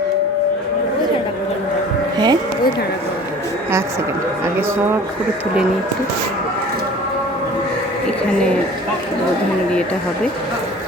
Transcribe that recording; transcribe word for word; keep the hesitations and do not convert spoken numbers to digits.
হ্যাঁ, এক সেকেন্ড, আগে শর্ট করে তুলে নিই একটু। এখানে বোধনের ইয়েটা হবে।